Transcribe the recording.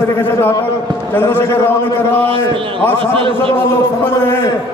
तरीके से नाटक चंद्रशेखर राव ने कर रहा है। आज सारे मुसलमान लोग समझ रहे हैं।